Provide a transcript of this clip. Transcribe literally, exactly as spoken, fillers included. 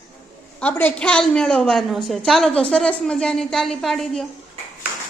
આપણે ખ્યાલ મેળવવાનો છે. ચાલો તો સરસ મજાની તાલી પાડી દો.